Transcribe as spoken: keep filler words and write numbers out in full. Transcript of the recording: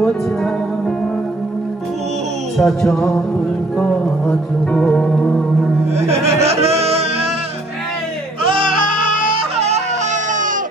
Sa cho có.